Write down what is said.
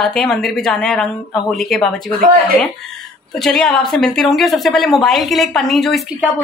आते हैं, मंदिर भी जाना है, रंग होली के बाबा जी को देख के आने हैं। तो चलिए अब आपसे मिलती रहूंगी। और सबसे पहले मोबाइल के लिए एक पन्नी जो इसकी क्या।